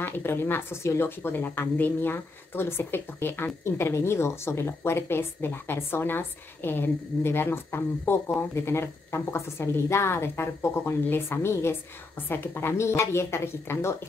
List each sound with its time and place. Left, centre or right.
0.0 s speech: left